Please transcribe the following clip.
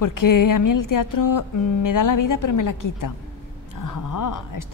Porque a mí el teatro me da la vida, pero me la quita. Ajá, esto.